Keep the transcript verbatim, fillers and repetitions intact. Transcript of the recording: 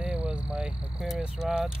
It was my Aquarius rod.